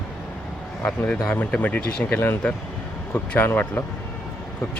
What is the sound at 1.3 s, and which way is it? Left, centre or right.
Speech, left.